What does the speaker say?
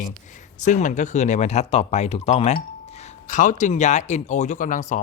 ซึ่งมันก็คือในบรรทัดต่อไปถูกต้องไหม เขาจึงย้าย NO ยกกำลังสอง